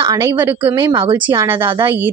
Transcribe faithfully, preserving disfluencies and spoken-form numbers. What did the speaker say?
அனைவருக்குமே மகிழ்ச்சியானதாக தான்.